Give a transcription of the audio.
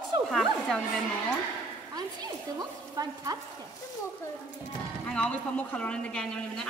Pack it down a bit more. I'm serious, it looks fantastic. Hang on, we put more colour on it again in a minute.